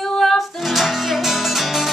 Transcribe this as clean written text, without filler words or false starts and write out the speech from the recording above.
Off the market.